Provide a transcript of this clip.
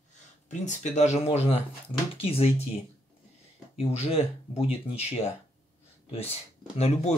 В принципе, даже можно в лютки зайти, и уже будет ничья. То есть на любой